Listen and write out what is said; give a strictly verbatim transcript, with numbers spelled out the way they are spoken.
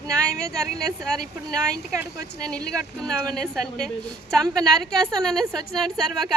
న్యాయమే జరగలేదు సార్. ఇప్పుడు నా ఇంటికాడికి వచ్చి నేను ఇల్లు కట్టుకుందామనేసి అంటే చంప నరికేస్తాననేసి వచ్చినాడు సార్. ఒక.